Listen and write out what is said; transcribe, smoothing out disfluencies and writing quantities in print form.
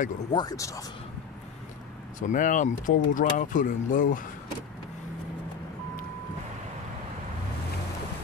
I go to work and stuff. So now I'm four-wheel drive, I put it in low.